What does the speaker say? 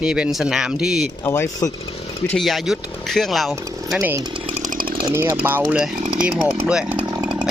นี่เป็นสนามที่เอาไว้ฝึกวิทยายุทธเครื่องเรานั่นเอง ตอนนี้ก็เบาเลย26ด้วย